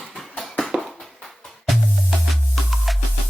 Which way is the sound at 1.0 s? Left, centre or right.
Centre.